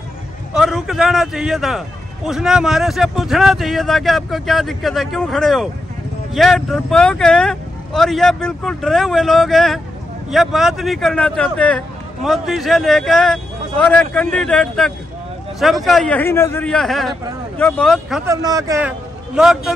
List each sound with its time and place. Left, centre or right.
0.6 s speech: centre
18.3 s a man's voice: centre